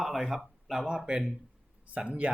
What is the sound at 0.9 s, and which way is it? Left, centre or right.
Speech, centre.